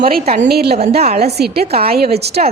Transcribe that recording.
முறை தண்ணீரில் வந்து அலசிட்டு காய வச்சுட்டு.